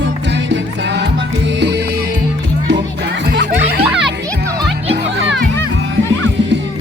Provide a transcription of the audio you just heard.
ใจกันสามัคคี คงจะไม่มีใครกล้า ไทย